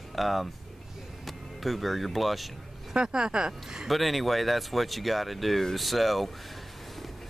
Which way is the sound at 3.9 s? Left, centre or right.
Centre.